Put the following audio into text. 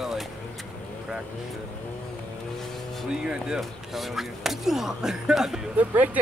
Like practice shit. What are you gonna do? Tell me what you're gonna do. They're breakdancing.